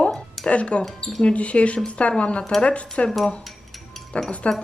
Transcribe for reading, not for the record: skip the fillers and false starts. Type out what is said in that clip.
Też go w dniu dzisiejszym starłam na tareczce, bo tak ostatnio.